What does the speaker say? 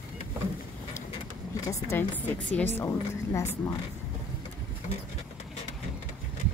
He just turned 6 years old last month.